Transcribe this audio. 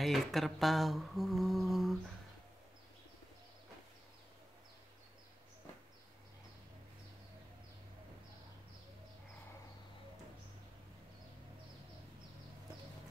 กระเป๋า